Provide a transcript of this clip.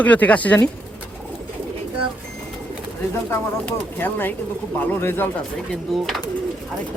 Kilo থেকে আসছে জানি? এটার রেজাল্ট আমার অত খেয়াল নাই, কিন্তু খুব ভালো রেজাল্ট আছে। কিন্তু আরেকটা।